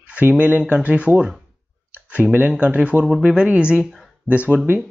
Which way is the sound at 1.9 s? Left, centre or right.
Right.